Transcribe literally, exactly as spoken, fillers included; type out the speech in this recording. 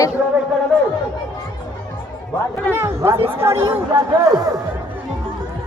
This is for you.